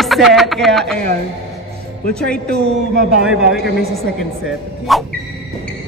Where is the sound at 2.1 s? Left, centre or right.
Centre.